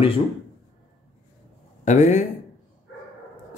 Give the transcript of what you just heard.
ગણીશું. હવે.